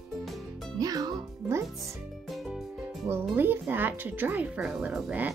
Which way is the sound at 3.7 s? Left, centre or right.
Right.